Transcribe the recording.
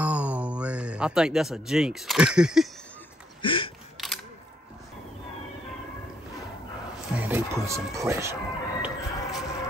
Oh, man. I think that's a jinx. Man, they put some pressure on it.